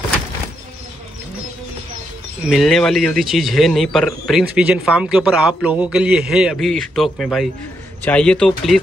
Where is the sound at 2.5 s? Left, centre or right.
Centre.